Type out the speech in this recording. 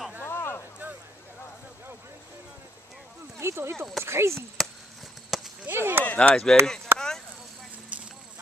Lito was crazy. Yeah. Nice, baby.